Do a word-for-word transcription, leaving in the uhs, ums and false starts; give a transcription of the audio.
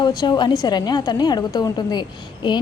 వచ్చావు అని శరణ్య అతన్ని అడుగుతూ ఉంటుంది. ఏం.